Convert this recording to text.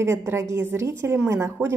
Привет, дорогие зрители! Мы находимся